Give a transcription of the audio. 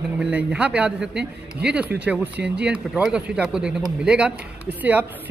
को मिल रहे हैं। यहाँ पे आप देख सकते हैं ये जो स्विच है वो CNG and petrol का स्विच आपको देखने को मिलेगा। इससे आप